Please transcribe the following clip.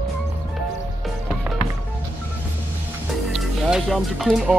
Guys, so I'm to clean all.